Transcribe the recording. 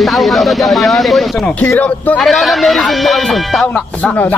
ताऊ हम तो जब माने देखो, सुनो। खीरा तो अरे ना, ना, मेरी सुन, मेरी सुन। ताऊ ना, ना, ना।